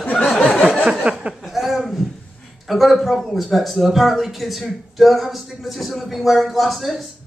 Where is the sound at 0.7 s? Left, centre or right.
Centre.